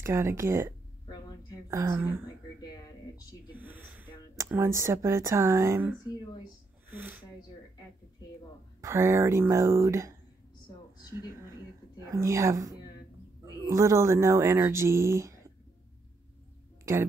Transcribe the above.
Gotta get For a long time, Tracy didn't like her dad, and she didn't want to sit down at the table one step at a time. because he'd always criticize her at the table. Priority mode. So she didn't want to eat at the table. When you have And little to no energy, got to